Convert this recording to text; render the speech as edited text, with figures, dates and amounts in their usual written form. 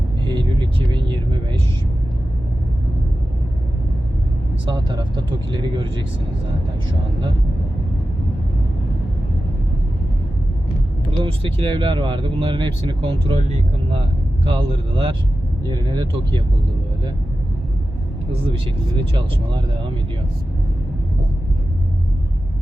Eylül 2025. Sağ tarafta TOKİ'leri göreceksiniz zaten şu anda. Burada müstakil evler vardı. Bunların hepsini kontrollü yıkımla kaldırdılar. Yerine de TOKİ yapıldı böyle. Hızlı bir şekilde de çalışmalar devam ediyor.